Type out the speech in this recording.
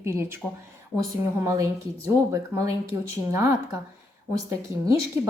Пір'ячко. Ось у нього маленький дзьобик, маленькі оченятка, ось такі ніжки.